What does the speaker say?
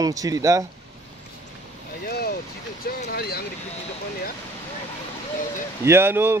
Chi re·na. Iano.